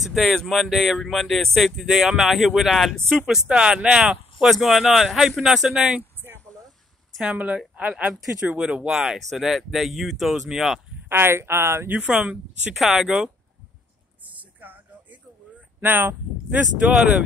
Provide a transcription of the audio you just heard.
Today is Monday. Every Monday is Safety Day. I'm out here with our superstar now. What's going on? How you pronounce your name? Tamala. Tamala. I picture it with a Y, so that U throws me off. You from Chicago? Chicago, Englewood. Now, this daughter of